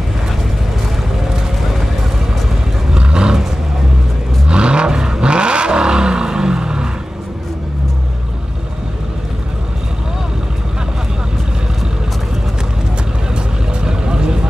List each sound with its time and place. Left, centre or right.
3.0 s roaring cats: right
4.5 s vehicle: right
13.8 s vehicle: right